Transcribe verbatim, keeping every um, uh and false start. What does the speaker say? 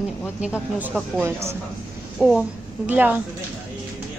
Вот никак не успокоится. О, для.